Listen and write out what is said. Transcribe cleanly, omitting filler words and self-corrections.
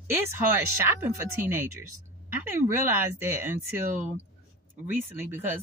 It's hard shopping for teenagers. I didn't realize that until recently because